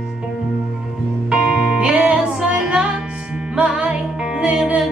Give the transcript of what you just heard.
Yes, I lost my little.